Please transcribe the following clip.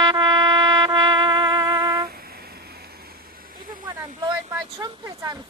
Even when I'm blowing my trumpet, I'm